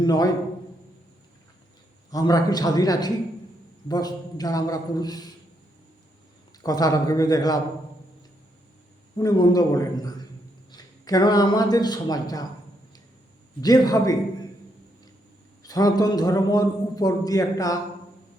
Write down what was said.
নয়? আমরা কি স্বাধীন আছি বস, যারা আমরা পুরুষ? কথাটা ভেবে দেখলাম উনি মন্দ বলেন না। কেননা আমাদের সমাজটা যেভাবে সনাতন ধর্মর উপর দিয়ে একটা।